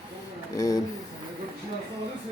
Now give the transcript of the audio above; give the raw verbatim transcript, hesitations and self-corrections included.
E,